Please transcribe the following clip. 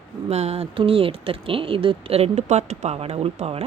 துணியை எடுத்திருக்கேன். இது 2 பார்ட் பாவாடை, உள் பாவாடை.